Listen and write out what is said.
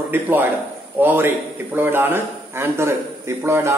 Diploid. Ovary diploid ആണ്, anther diploid.